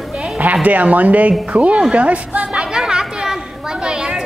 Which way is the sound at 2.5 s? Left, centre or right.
Centre.